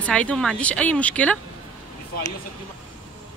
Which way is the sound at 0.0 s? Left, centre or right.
Centre.